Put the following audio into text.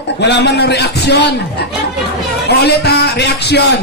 Wala man ng reaksyon. O, ulit ha, reaksyon.